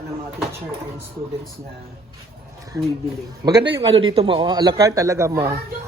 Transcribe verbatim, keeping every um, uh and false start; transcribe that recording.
Ng mga teacher and students na bumibili. Maganda yung ano dito mo, oh. A la carte talaga ma.